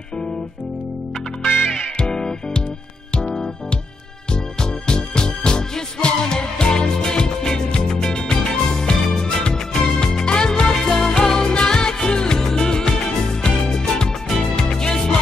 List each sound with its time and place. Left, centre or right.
1.7 s music: left
4.3 s music: left